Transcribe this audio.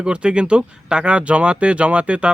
করতে কিন্তু টাকা জমাতে জমাতে তার।